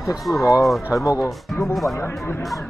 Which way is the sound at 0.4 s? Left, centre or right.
Left.